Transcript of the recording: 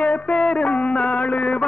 പെരുന്നാള്.